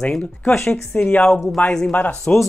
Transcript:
Que eu achei que seria algo mais embaraçoso.